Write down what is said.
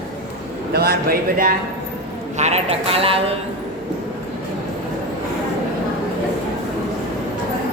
તમારા ભાઈ બધા સારા ટકા લાવે.